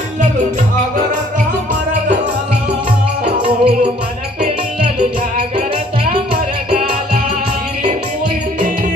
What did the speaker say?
పిల్లలు జాగ్రత్త మరదాల. ఊరు మన పిల్లలు జాగ్రత్త మరదాల.